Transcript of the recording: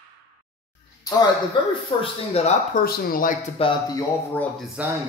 All right, the very first thing that I personally liked about the overall design,